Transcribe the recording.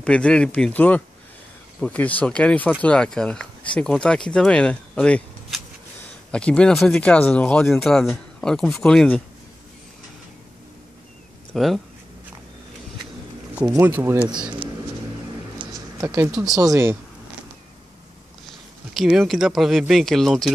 Pedreiro e pintor, porque eles só querem faturar, cara. Sem contar aqui também, né? Olha aí. Aqui bem na frente de casa, no hall de entrada. Olha como ficou lindo. Tá vendo? Ficou muito bonito. Tá caindo tudo sozinho. Aqui mesmo que dá pra ver bem que ele não tirou.